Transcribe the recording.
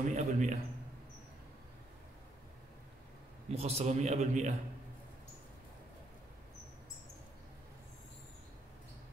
100%، مخصبة 100%.